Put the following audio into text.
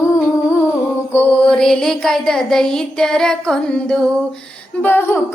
ಕೋರೆಲೆ ಕಾಯ್ದ ದೈತ್ಯರ ಕೊಂದು ಬಹು.